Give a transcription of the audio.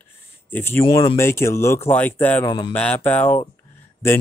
If you want to make it look like that on a map out, then